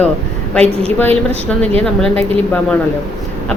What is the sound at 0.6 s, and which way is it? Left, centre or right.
Speech, right.